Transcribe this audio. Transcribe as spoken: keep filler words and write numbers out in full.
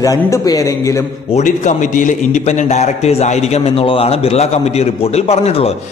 രണ്ട് പേരെങ്കിലും audit കമ്മിറ്റിയിലെ independent directors ആയിരിക്കണം എന്നുള്ളതാണ് ബിർള കമ്മിറ്റി റിപ്പോർട്ടിൽ പറഞ്ഞിട്ടുള്ളത്.